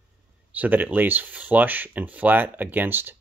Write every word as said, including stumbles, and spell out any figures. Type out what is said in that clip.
so that it lays flush and flat against